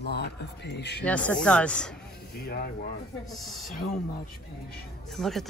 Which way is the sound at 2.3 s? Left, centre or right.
Left.